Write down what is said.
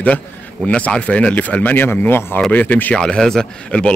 ده، والناس عارفه هنا اللي في ألمانيا ممنوع عربية تمشي على هذا البلاط.